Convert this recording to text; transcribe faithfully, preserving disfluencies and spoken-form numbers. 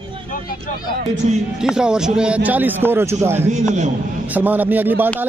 तीसरा ओवर शुरू है, चालीस स्कोर हो चुका है। सलमान अपनी अगली बॉल डाले।